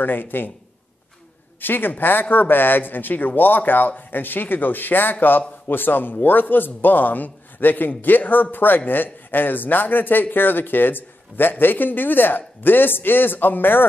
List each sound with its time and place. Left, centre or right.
0.0 s a man's voice: left
1.6 s a man's voice: left